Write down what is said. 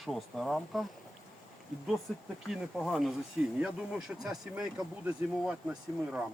Шоста рамка. І досить таки непогано засіяні. Я думаю, що ця сімейка буде зимувати на сіми рамках.